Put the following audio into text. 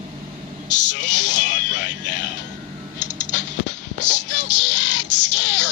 So hot right now. Spooky and scary.